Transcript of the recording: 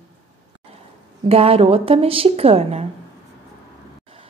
Garota mexicana.